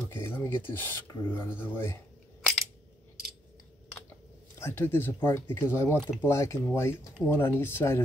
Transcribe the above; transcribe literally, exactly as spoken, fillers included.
Okay, let me get this screw out of the way. I took this apart because I want the black and white, one on each side of